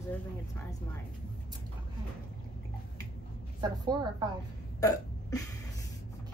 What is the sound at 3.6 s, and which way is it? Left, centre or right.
Speech, centre.